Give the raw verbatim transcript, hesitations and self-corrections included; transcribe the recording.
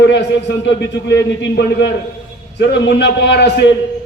असेल, संतोष बिचुकले, नितीन बंडगर, सर्व मुन्ना पवार असेल.